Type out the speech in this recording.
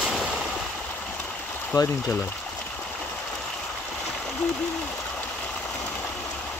कय दिन चलल? 2 दिन।